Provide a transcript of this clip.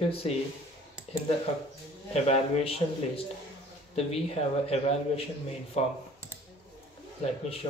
You see in the evaluation list, we have an evaluation main form. Let me show.